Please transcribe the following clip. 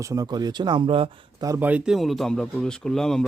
পড়াশোনা করিয়েছেন। আমরা তার বাড়িতে মূলত আমরা প্রবেশ করলাম। আমরা।